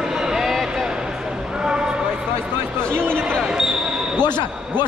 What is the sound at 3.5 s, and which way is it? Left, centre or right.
Basketball bounce, centre.